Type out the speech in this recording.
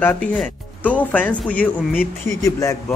आती है। तो फैंस को ये उम्मीद थी कि ब्लैक।